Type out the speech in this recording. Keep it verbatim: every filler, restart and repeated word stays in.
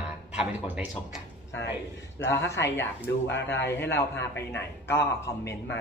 ทำให้ทุกคนได้ชมกัน ใช่ แล้วถ้าใครอยากดูอะไรให้เราพาไปไหนก็คอมเมนต์มา